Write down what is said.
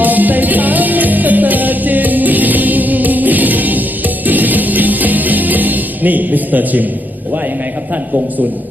ได้ถามมิสเตอร์จิม นี่มิสเตอร์ชิม ว่ายังไงครับท่านกงสุล